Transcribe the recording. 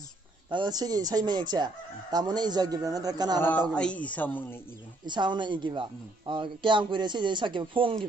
ꯑꯗꯣ ꯁꯤꯒꯤ ꯏꯁꯩ ꯃꯌꯦꯛꯁꯦ ꯇꯥꯃꯣꯅ ꯏꯖꯈꯤꯕ꯭ꯔꯥ ꯅꯠꯇ꯭ꯔꯒ ꯀꯅꯥꯅ ꯇꯧꯈꯤꯕꯅꯣ? ꯑꯩ ꯏꯁꯥꯃꯛꯅ ꯏꯕꯅꯤ꯫ ꯏꯁꯥꯃꯛꯅ ꯏꯈꯤꯕ꯫ ꯀꯌꯥꯝ ꯀꯨꯏꯔꯦ ꯁꯤꯁꯦ ꯁꯛꯈꯤꯕ, ꯐꯣꯡꯈꯤꯕ?